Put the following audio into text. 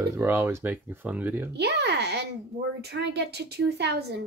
We're always making fun videos. Yeah, and we're trying to get to 2,000.